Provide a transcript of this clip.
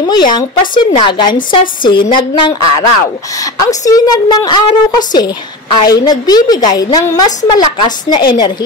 Mo yang pasinagan sa sinag ng araw. Ang sinag ng araw kasi ay nagbibigay ng mas malakas na enerhiya.